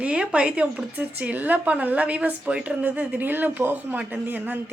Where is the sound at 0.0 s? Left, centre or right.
Centre.